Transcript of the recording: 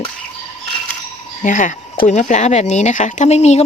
เนี่ยค่ะขุยมะพร้าวแบบนี้นะคะ ถ้าไม่มีก็